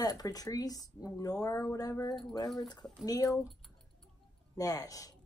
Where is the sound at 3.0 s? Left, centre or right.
Left.